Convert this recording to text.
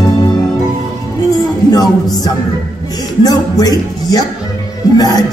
No, summer. No, wait, yep, magic.